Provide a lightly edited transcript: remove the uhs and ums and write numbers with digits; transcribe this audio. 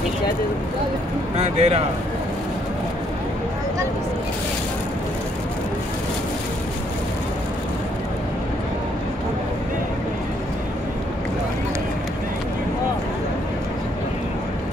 हाँ, दे रहा।